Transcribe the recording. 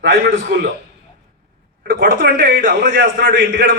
రాజమండ్రి స్కూల్లో. అంటే కొడతారంటే వీడు అల్లరి చేస్తున్నాడు, ఇంటికాడ.